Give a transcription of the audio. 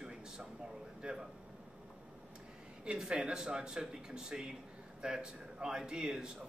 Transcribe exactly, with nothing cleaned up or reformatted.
Some moral endeavour. In fairness, I'd certainly concede that ideas of